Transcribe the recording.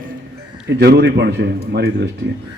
એ જરૂરી પણ છે મારી દ્રષ્ટિએ.